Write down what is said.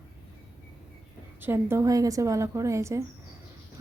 সেদ্ধ হয়ে গেছে ভালো করে, এই যে।